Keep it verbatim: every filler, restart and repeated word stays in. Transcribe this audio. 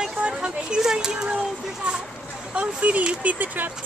My God, how cute are you? Hold your hat. Oh, sweetie, you feed the giraffe.